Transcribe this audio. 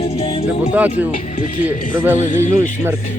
Депутатів, які привели війну і смерть.